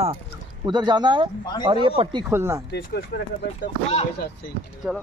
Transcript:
हाँ, उधर जाना है और ये पट्टी खोलना है। तो इसको इस पे रखना पड़ेगा तब मेरे साथ से ही। चलो।